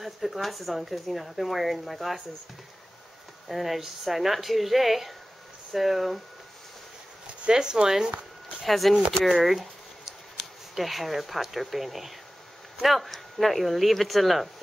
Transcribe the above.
I have to put glasses on because, you know, I've been wearing my glasses. And then I just decided not to today. So this one has endured the Harry Potter beanie. No, no, you leave it alone.